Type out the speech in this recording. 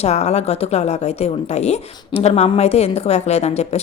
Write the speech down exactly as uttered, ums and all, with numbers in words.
చాలా గతుకులు అలాగైతే ఉంటాయి. ఇంకా మా అమ్మ అయితే ఎందుకు వేకలేదు అని చెప్పేసి.